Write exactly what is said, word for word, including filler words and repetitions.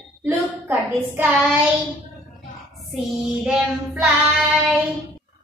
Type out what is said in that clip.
Look at the sky. See them fly.